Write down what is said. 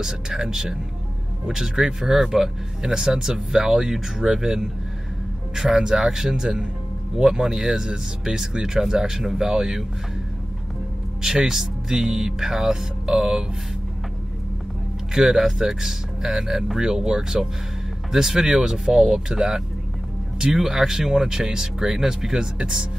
Attention, which is great for her, but in a sense of value-driven transactions, and what money is, is basically a transaction of value. Chase the path of good ethics and real work. So this video is a follow-up to that. Do you actually want to chase greatness? Because it's